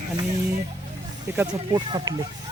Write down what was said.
आणि एकाचं पोट फाटले.